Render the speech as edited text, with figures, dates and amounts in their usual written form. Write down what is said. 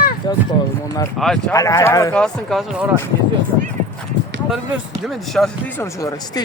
Yok oğlum onlar. Hayır, çağırma çağırma, kalsın kalsın, Orhan geziyor zaten. Bunları biliyorsun değil mi? Dışarısı değil sonuç olarak. Site.